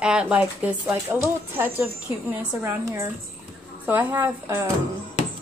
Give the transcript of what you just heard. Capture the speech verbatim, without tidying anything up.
Add like this, like a little touch of cuteness around here. So I have um,